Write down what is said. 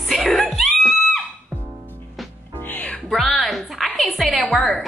Bronze. I can't say that word.